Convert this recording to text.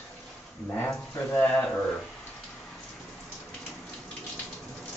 Math for that, or?